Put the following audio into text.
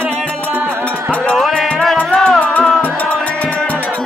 అల్లో.